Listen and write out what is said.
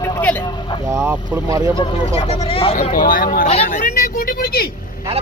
അപ്പോഴും അറിയാൻ പറ്റുള്ളൂ. കൂട്ടി പിടിക്ക്.